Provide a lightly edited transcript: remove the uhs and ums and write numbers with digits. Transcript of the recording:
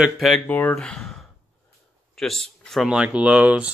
Took pegboard just from like Lowe's.